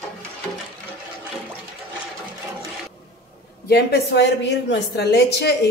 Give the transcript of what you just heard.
Ya empezó a hervir nuestra leche y